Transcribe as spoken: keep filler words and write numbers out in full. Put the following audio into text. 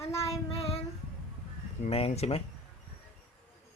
อะไรแมง แมงใช่ไหม